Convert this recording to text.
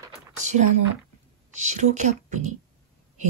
こちらの白キャップに。